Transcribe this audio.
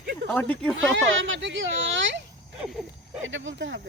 আমারটা কি হয়? আমারটা কি হয়? এটা বলতে হবে।